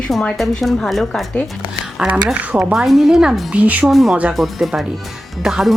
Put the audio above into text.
সময়টা ভীষণ ভালো কাটে, আর আমরা সবাই মিলে না ভীষণ মজা করতে পারি, দারুণ।